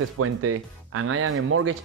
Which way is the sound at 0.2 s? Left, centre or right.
Right.